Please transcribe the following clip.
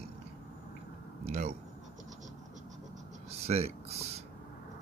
No. 6.